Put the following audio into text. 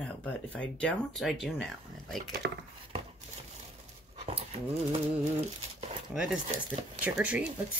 But if I don't, I do now. I like it. Ooh. What is this? The trick or treat? Let's